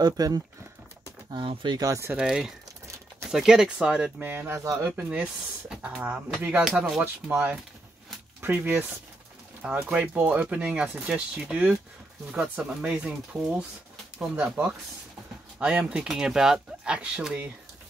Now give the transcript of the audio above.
open for you guys today. So get excited, man, as I open this. If you guys haven't watched my previous Great Ball opening, I suggest you do. We've got some amazing pulls from that box. I am thinking about actually